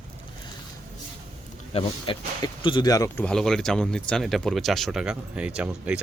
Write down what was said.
এবং একটু যদি আরও একটু ভালো কোয়ালিটির চামচ নিতে চান, এটা পড়বে 400 টাকা। এই চামচ।